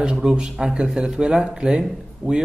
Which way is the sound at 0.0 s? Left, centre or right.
Centre.